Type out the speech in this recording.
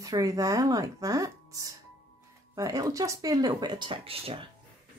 Through there like that, but it'll just be a little bit of texture.